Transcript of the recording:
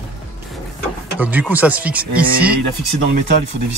Donc du coup, ça se fixe ici. Il a fixé dans le métal, il faut des vis.